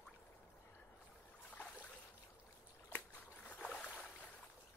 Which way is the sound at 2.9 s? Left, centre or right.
Centre.